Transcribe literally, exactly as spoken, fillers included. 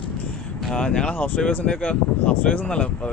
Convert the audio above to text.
ഞങ്ങളെ house ഡ്രൈവേഴ്സിന്റെയൊക്കെ, house drivers എന്നല്ല.